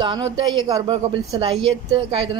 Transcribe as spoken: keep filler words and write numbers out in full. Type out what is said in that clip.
होता है। ये कारोबार को अपनी सलाहियत कायदाना।